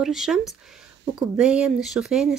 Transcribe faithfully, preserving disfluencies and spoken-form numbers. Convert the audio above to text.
الشمس، وكوباية من الشوفان.